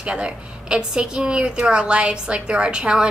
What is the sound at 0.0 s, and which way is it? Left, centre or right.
A woman's voice, centre.